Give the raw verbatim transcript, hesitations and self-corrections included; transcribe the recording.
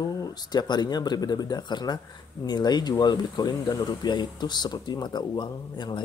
Setiap harinya berbeda-beda karena nilai jual Bitcoin dan rupiah itu seperti mata uang yang lain.